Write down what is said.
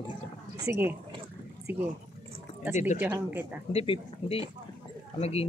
Sige. Sige. Tapos videohan kita. Hindi, hindi. Naging.